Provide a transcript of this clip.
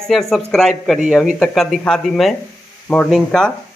Share subscribe करिए। अभी तक का दिखा दी मैं मॉर्निंग का।